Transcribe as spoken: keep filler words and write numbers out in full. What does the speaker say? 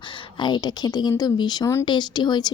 আর এটা খেতে কিন্তু ভীষণ টেস্টি হয়েছিল।